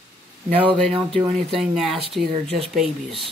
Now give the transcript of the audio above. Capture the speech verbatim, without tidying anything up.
No, they don't do anything nasty. They're just babies.